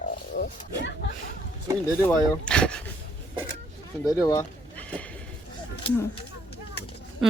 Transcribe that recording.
소인 내려와요. 손 내려와. 응.